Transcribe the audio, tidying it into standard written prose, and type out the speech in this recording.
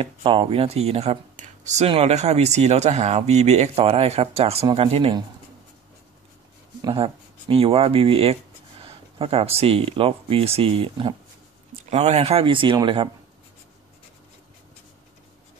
ตรต่อวินาทีนะครับ ซึ่งเราได้ค่า VC เราจะหา VBX ต่อได้ครับ จากสมการที่ 1 นะครับ มีอยู่ว่า VBX เท่ากับ 4 ลบ VC นะครับ เราก็แทนค่า VC ลงไปเลยครับ